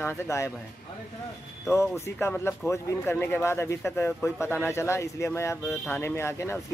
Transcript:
यहाँ से गायब है। तो उसी का मतलब खोजबीन करने के बाद अभी तक कोई पता ना चला, इसलिए मैं अब थाने में आके ना उसकी।